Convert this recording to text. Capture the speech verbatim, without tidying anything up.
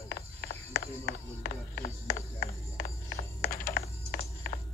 We came up with a K C U Academy guy.